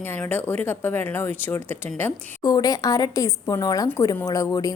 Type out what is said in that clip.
ഞാനിവിടെ 1 കപ്പ് വെള്ളം ഒഴിച്ചു കൊടുത്തിട്ടുണ്ട്. കൂടെ 1/2 ടീസ്പൂണോളം കുരുമുളക് പൊടിയും.